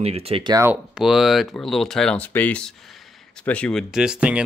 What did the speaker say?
Need to take out, but we're a little tight on space, especially with this thing in.